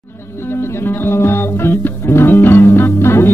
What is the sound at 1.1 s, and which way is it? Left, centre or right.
Music, left.